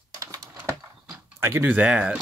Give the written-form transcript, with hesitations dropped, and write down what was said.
I can do that.